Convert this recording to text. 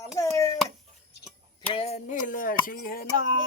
ફેનિલ સિંહના.